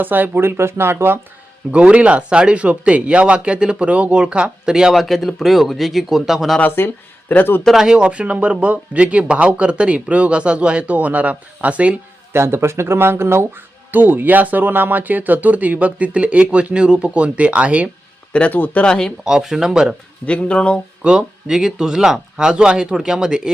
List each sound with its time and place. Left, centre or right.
0.0 s speech: right
1.7 s speech: right
4.9 s speech: centre
6.6 s speech: left
7.7 s speech: centre; by 11.9 s right
12.3 s speech: right
13.9 s speech: right
18.5 s speech: left
18.8 s speech: centre
19.2 s speech: centre
20.2 s speech: left
21.0 s speech: centre